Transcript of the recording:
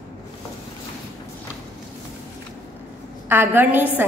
આગળની.